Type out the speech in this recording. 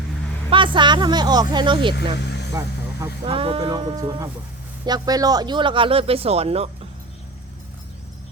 ป้าสาทำไมออกแค่เนาะเห็ดนะ บ้านเขาเฮาบ่ไปเลาะบนสวนเฮาบ่ อยากไปเลาะอยู่แล้วก็เลยไปสอนเนาะ